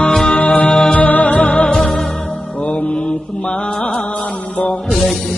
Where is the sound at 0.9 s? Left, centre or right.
Left.